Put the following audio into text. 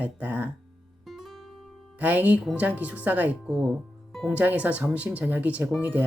하였다. 다행히 공장 기숙사가 있고 공장에서 점심 저녁이 제공이 되어.